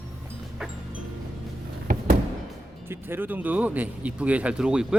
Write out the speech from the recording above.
뒷 대로등도 네, 이쁘게 잘 들어오고 있고요.